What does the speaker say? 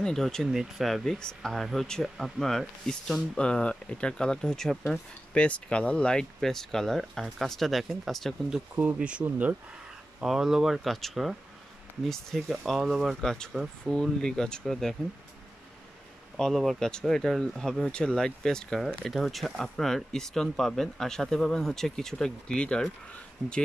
এটা হচ্ছে net fabrics, আর হচ্ছে আপনার স্টোন, এটার কালারটা হচ্ছে আপনার paste colour, light paste colour. আর কাজটা দেখেন, কাজটা কিন্তু খুবই সুন্দর, অল ওভার কাজ করা, নিচ থেকে অল ওভার কাজ করা, ফুললি কাজ করা। দেখেন অল ওভার কাজ করা। এটা হবে হচ্ছে light paste colour. এটা হচ্ছে আপনার স্টোন পাবেন, আর সাথে পাবেন হচ্ছে কিছুটা গ্লিটার। যে।